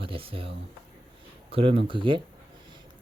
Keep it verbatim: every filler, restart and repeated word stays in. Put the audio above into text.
됐어요. 그러면 그게